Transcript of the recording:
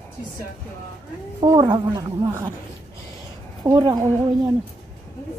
Too circular. Pura pulang makan. Pura kulkunya.